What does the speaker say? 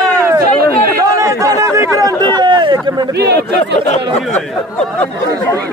دانے دانے دی گارنٹی اے۔ اک منٹ۔